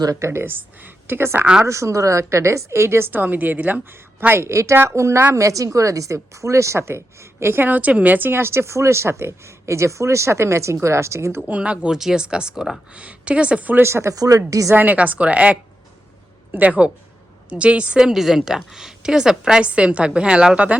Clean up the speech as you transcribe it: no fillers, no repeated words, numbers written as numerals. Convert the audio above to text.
একটা ড্রেস, ঠিক আছে, আরও সুন্দর একটা ড্রেস। এই ড্রেসটাও আমি দিয়ে দিলাম ভাই। এটা উন্না ম্যাচিং করে দিছে ফুলের সাথে। এখানে হচ্ছে ম্যাচিং আসছে ফুলের সাথে, এই যে ফুলের সাথে ম্যাচিং করে আসছে, কিন্তু উন্না গর্জিয়াস কাজ করা, ঠিক আছে, ফুলের সাথে ফুলের ডিজাইনে কাজ করা। এক দেখো যেই সেম ডিজাইনটা, ঠিক আছে, প্রাইস সেম থাকবে। হ্যাঁ, লালটা দেন।